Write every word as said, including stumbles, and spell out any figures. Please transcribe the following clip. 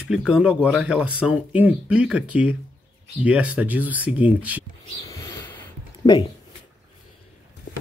Explicando agora a relação implica que, e esta diz o seguinte. Bem,